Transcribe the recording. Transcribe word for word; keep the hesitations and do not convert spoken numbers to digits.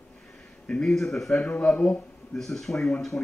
It means at the federal level, this is twenty-one twenty.